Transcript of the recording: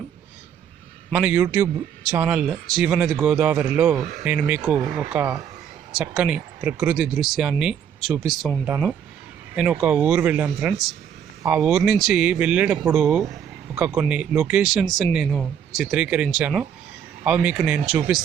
మన YouTube channel జీవనది గోదావరిలో నేను మీకు ఒక చక్కని ప్రకృతి దృశ్యాన్ని చూపిస్తూ ఉంటాను. నేను ఒక ఊరు వెళ్ళాను ఫ్రెండ్స్. ఆ ఊరు నుంచి వెళ్ళేటప్పుడు ఒక కొన్ని లొకేషన్స్ నేను చిత్రీకరించాను. అవి మీకు నేను చూపిస్తాను.